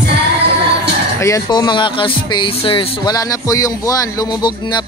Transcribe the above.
Ayan po mga ka-spacers, wala na po yung buwan, lumubog na.